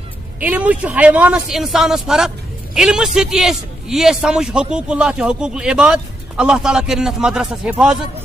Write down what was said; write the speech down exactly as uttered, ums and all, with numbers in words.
علم چھُ حیوانس انسانس فرق، علم سۭتۍ یی اَسہِ یی اَسہِ سمجھ حقوٗق اللہ تہٕ حقوٗق العباد۔ اللہ تعالیٰ کٔرِنۍ یتھ مدرسس حفاظت۔